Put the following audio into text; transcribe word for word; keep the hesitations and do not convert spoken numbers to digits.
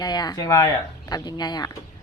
ไงอะ เชียงรายอ่ะ กลับยังไงอะ